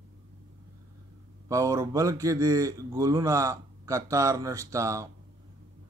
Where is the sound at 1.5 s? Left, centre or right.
Centre.